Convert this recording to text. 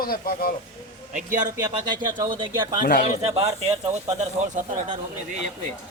11 રૂપિયા પાકા છે. 14, 11, 5, 40, 12, 13, 14, 15, 16, 17, 18, 19, 20, 21.